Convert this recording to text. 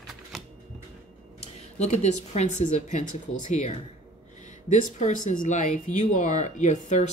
Look at this Princess of Pentacles here. This person's life, you are your thirst.